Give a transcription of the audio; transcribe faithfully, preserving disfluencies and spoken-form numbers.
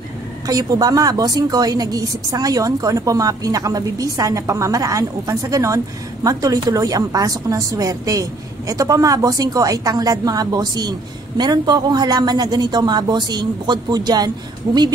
Kayo po ba mga bossing ko ay nag-iisip sa ngayon kung ano po mga pinakamabibisa na pamamaraan upang sa ganon magtuloy-tuloy ang pasok ng swerte? Ito po mga bossing ko ay tanglad mga bossing. Meron po akong halaman na ganito mga bossing. Bukod po dyan, bumibili